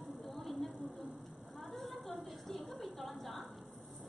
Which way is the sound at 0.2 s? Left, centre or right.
Centre.